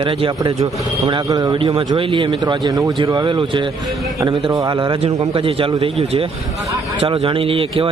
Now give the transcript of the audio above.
હરાજી આપણે જો હમણાં આગળ વિડીયોમાં જોઈ લઈએ મિત્રો, આજે નવું જીરું આવેલું છે અને મિત્રો, હાલ હરાજીનું કામકાજ ચાલુ થઈ ગયું છે. ચાલો જાણી લઈએ કેવા.